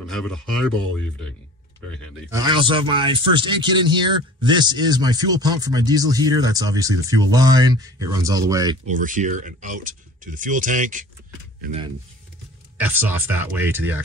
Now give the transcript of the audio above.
I'm having a highball evening. Very handy. I also have my first aid kit in here. This is my fuel pump for my diesel heater. That's obviously the fuel line. It runs all the way over here and out to the fuel tank, and then F's off that way to the